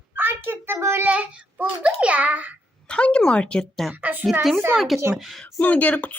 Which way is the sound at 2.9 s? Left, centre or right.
Centre.